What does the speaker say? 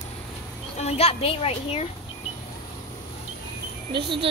And we got bait right here. This is the